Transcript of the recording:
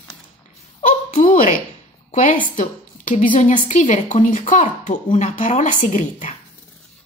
Oppure questo che bisogna scrivere con il corpo una parola segreta.